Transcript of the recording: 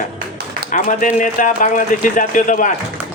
আমাদের নেতা বাংলাদেশি জাতীয়তাবাদ।